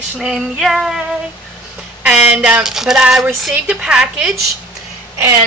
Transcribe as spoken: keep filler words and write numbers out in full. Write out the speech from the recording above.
Yay! And um, but I received a package, and